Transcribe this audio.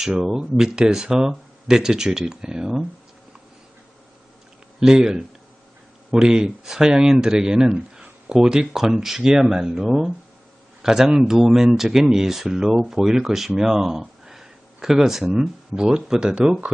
쭉 밑에서 넷째 줄이네요. 리을, 우리 서양인들에게는 고딕 건축이야말로 가장 노맨적인 예술로 보일 것이며 그것은 무엇보다도.